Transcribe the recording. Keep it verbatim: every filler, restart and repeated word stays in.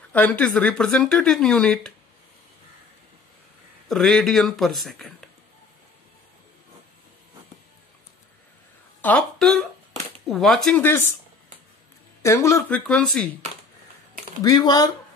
And it is represented in unit radian per second. After watching this angular frequency, we were